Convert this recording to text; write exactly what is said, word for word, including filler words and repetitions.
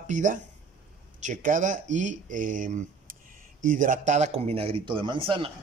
Rápida, checada y eh, hidratada con vinagrito de manzana.